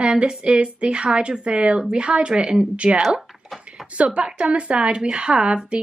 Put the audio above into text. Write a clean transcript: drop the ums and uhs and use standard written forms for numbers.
And this is the Hydraveil Rehydrating Gel. So back down the side we have the